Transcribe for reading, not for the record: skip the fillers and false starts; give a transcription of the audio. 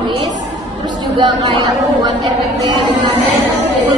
Terus juga kayak membuat RPP dengan